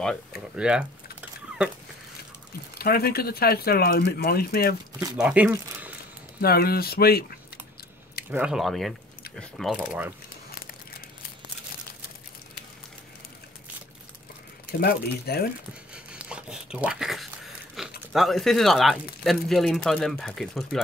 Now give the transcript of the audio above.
Like, yeah. Trying to think of the taste of lime, it reminds me of. Lime? No, there's a sweet. I think that's a lime again. It smells like lime. Come out these down. Just wax. That, if this is like that, them jelly inside them packets must be like.